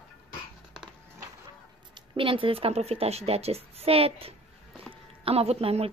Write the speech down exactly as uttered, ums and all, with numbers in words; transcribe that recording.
Bineînțeles că am profitat și de acest set. Am avut mai multe.